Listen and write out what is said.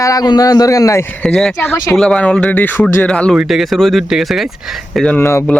আর আগুন ধরার দরকার নাই। এই যে পোলাপান অলরেডি সূর্যের আলো উঠে গেছে, রোদ উঠে গেছে গাইস, এই জন্য।